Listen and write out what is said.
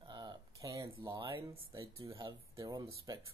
canned lines. They do have, they're on the spectrum.